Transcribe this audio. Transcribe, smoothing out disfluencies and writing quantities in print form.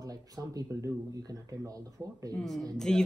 Like some people do, you can attend all the 4 days. And